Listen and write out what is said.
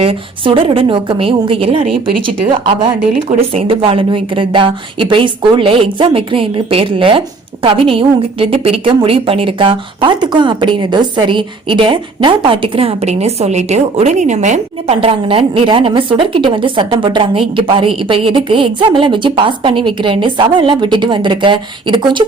சுடரோட நோக்கமே உங்க எல்லாரையும் பிரிச்சுட்டு அவ அந்த எழில் கூட சேர்ந்து வாழணுங்கிறது தான். இப்ப ஸ்கூல்ல எக்ஸாம் வைக்கிறேன்னு பேர்ல கவினையும் உங்ககிட்ட இருந்து பிரிக்க முடிவு பண்ணிருக்கா, பாத்துக்கோ அப்படின்னதும் சரி இத நான் பாத்துக்கிறேன் அப்படின்னு சொல்லிட்டு உடனே நம்ம என்ன பண்றாங்கன்னா நேரா நம்ம சுடர்கிட்ட வந்து சத்தம் போடுறாங்க. இங்க பாரு, இப்ப எதுக்கு எக்ஸாம் எல்லாம் வச்சு பாஸ் பண்ணி வைக்கிறேன்னு சவால் எல்லாம் விட்டுட்டு வந்திருக்க, இது கொஞ்சம்.